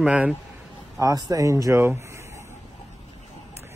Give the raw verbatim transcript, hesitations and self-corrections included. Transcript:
Man asked the angel.